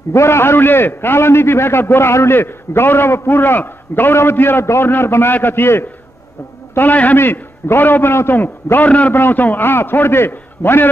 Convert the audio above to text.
गोराहरूले, कालानीति भएका गोराहरूले गौरवपूर्ण गौरव दिएर गभर्नर बनाएका थिए। तँलाई हामी गौरव बनाउँछौँ, गभर्नर बनाउँछौँ, आ छोडिदे भनेर।